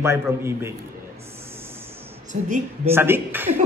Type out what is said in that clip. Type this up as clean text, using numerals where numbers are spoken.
Buy from eBay. Yes. Sadiq? Sadiq?